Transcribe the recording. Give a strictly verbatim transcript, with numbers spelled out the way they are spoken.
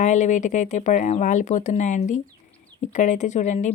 కాయలు వేటికైతే వాలిపోతున్నాయండి. ఇక్కడైతే చూడండి.